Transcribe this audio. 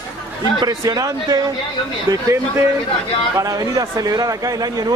Impresionante de gente para venir a celebrar acá el Año Nuevo.